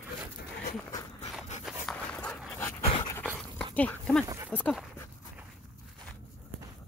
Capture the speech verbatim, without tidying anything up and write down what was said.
Okay, come on, let's go.